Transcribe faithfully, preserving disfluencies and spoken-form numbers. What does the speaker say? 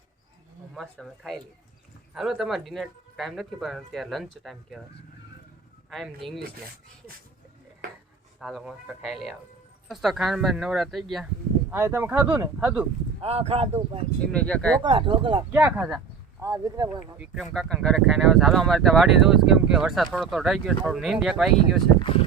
મસ્ત અમે ખાઈ લઈએ. હાલો, તમારે ડિનર ટાઈમ નથી, પણ અત્યારે લંચ ટાઈમ કહેવાય છે. આઈ એમ ઇંગ્લિશ મેન. હાલો, મસ્ત ખાઈ લઈએ. આવો, મસ્ત ખાન બાન નવરા થઈ ગયા. હા, તમે ખાધું ને? ખાધું? હા, ખાધું ભાઈ. એમને ક્યાં કાંઈ ઢોકળા, ઢોકળા. ક્યાં ખાધા? હા, વિક્રમ કાકા. વિક્રમ કાકા ઘરે ખાઈને આવે છે. હાલો, અમારે ત્યાં વાડી જવું છે, કેમ કે વરસાદ થોડો થોડો રહી ગયો છે, થોડો નીંદ એક વાગી ગયો છે.